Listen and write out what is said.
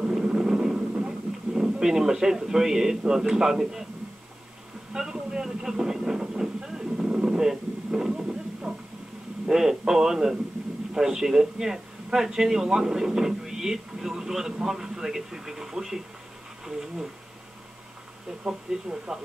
Been in my shed for 3 years and I just started. Yeah. Oh, look at all the other Casuarinas too. Yeah. Look at this crop. Yeah. Oh, I know. Fancy there. Yeah. Plant will like the next 2-3 years because it'll enjoy the climate until they get too big and bushy. Mm-hmm. Their competition will start.